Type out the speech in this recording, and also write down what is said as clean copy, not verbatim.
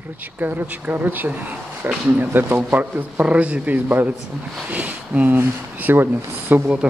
Короче, как мне от этого паразита избавиться? Сегодня суббота.